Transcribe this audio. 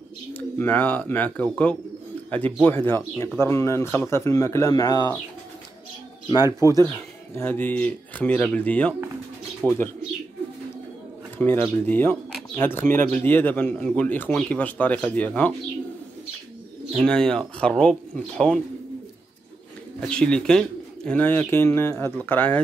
مع كاوكاو. هذه بوحدها نقدر نخلطها في الماكلة مع البودر. هذه خميره بلديه، بودر خميره بلديه. هاد الخميره بلديه دابا نقول الاخوان كيفاش الطريقة ديالها. هنايا خروب مطحون، هادشي اللي كاين. هنايا كاين هاد القرعة.